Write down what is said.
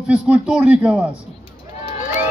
Физкультурника вас!